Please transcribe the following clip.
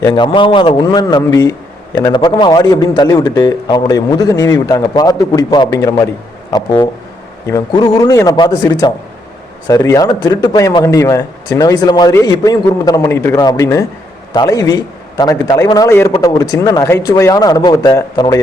எங்கள் அம்மாவும் அதை உண்மைன்னு நம்பி என்னை இந்த பக்கமாக வாடி அப்படின்னு தள்ளி விட்டுட்டு அவனுடைய முதுகை நீவி விட்டாங்க, பார்த்து குடிப்பா அப்படிங்கிற மாதிரி. அப்போது இவன் குறுகுறுன்னு என்னை பார்த்து சிரித்தான். சரியான திருட்டு பையன் மகண்டி இவன், சின்ன வயசுல மாதிரியே இப்பயும் குறும்புத்தனம் பண்ணிக்கிட்டு இருக்கிறான் அப்படின்னு தலைவி தனக்கு தலைவனால் ஏற்பட்ட ஒரு சின்ன நகைச்சுவையான அனுபவத்தை தன்னுடைய